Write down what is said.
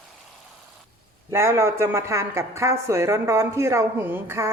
แล้วเราจะมาทานกับข้าวสวยร้อนๆที่เราหุงค่ะ